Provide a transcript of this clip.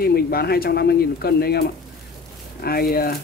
Thì mình bán 250.000 một cân đấy anh em ạ. Ai.